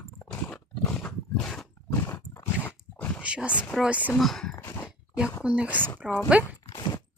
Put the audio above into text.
Зараз спросимо, як у них справи.